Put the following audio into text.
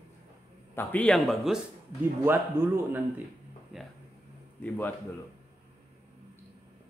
Tapi yang bagus dibuat dulu nanti, ya, dibuat dulu.